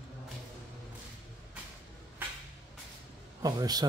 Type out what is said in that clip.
Oh, there's